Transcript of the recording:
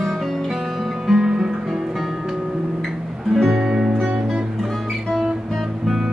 (no speech)